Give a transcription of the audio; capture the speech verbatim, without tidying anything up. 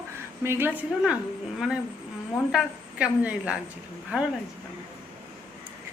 মেঘলা ছিল না, মানে মনটা কেমন জানি লাগছিল, ভালো লাগছিল না।